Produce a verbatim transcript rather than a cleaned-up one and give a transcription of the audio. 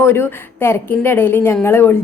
ഒരു തിരക്കിന്റെ ഇടയിൽ ഞങ്ങൾ.